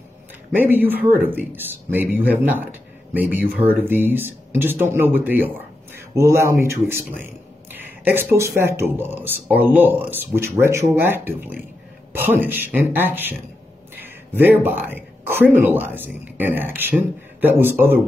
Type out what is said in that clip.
Maybe you've heard of these. Maybe you have not. Maybe you've heard of these and just don't know what they are. Well, allow me to explain. Ex post facto laws are laws which retroactively punish an action, thereby criminalizing an action that was otherwise.